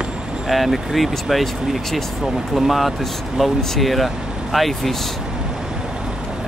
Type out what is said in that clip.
And the creepers basically exist from a clematis, lonicera, ivies.